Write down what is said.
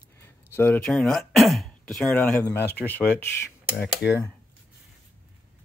So to turn it on, I have the master switch back here.